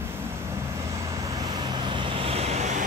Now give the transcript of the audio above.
(no speech)